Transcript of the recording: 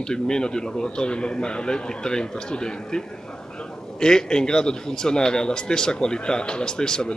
In meno di un laboratorio normale di 30 studenti e è in grado di funzionare alla stessa qualità, alla stessa velocità.